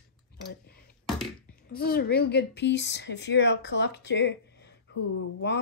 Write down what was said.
But this is a really good piece if you're a collector who